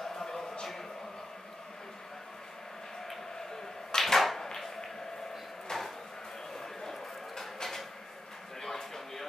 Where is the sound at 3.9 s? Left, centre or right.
Centre.